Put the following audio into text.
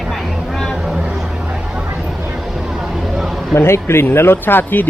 มันให้กลิ่นและรสชาติที่